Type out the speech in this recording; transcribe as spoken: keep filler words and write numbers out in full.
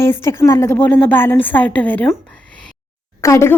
ടേസ്റ്റൊക്കെ നല്ലതുപോലെ ഒന്ന് ബാലൻസ് ആയിട്ട് വരും. കടുക്.